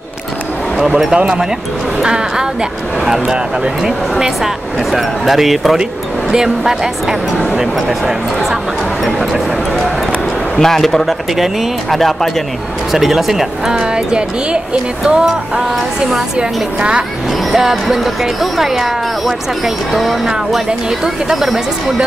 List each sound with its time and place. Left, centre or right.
0.7 s speech: centre
1.1 s a woman's voice: centre
4.9 s speech: centre
9.0 s a woman's voice: centre; by 17.0 s right
17.5 s music: centre
17.9 s speech: centre